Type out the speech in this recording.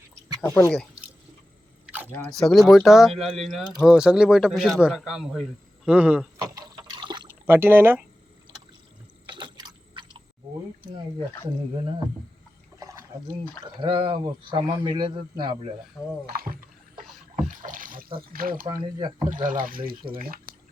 आपण घे. सगळी बोयटा. मिळाली ना हो, सगळी बोयटा पिशवीत भर. तरी आपलं काम होईल. पाटी नाही ना? बोईट नाही जास्त निघणार अजून, खरा सामान मिळतच नाही आपल्याला. हो. आता सुद्धा पाणी जास्तच झालं आपल्या हिशोबाने.